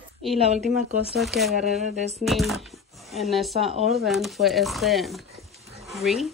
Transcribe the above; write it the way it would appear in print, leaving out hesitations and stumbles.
Y la última cosa que agarré de Disney en esa orden fue este wreath.